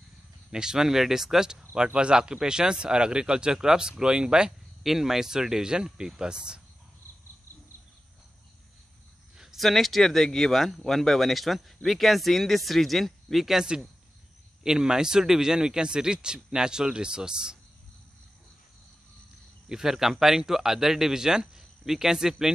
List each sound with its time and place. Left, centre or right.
0.5 s speech: centre
4.5 s speech: centre
9.6 s speech: centre
13.6 s speech: centre
19.7 s speech: centre